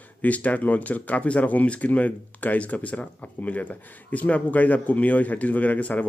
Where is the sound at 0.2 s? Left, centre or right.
Left.